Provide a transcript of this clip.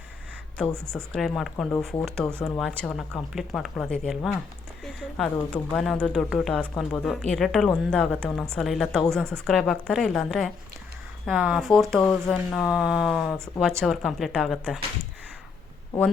1000 subscribe ಮಾಡಿಕೊಂಡು 4000 watch ಅವರ್ನ complete ಮಾಡ್ಕೊಳ್ಳೋದಿದೆಯಲ್ವಾ, ಅದು ತುಂಬಾ ಒಂದು ದೊಡ್ಡ ಟಾಸ್ಕ್ ಅನ್ಬೋದು. ಎರಡರಲ್ಲಿ ಒಂದಾಗುತ್ತೆ ಒಂದೊಂದು ಸಲ. ಇಲ್ಲ 1000 ಸಬ್ಸ್ಕ್ರೈಬ್ ಆಗ್ತಾರೆ, ಇಲ್ಲಾಂದರೆ 4000 watch hour complete ಆಗುತ್ತೆ. ಒಂದು.